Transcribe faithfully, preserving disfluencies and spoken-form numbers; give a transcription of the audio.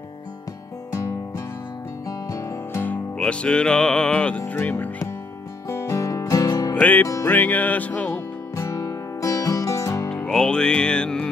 Blessed are the dreamers, they bring us hope to all the end.